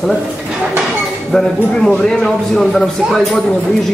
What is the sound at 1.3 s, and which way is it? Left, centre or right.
A man's voice, centre.